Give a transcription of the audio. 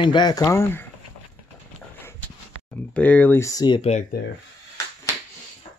Back on. I can barely see it back there.